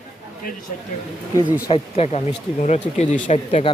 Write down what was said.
KG 60 টাকা। মিষ্টি কুমড়া হচ্ছে কেজি 60 টাকা।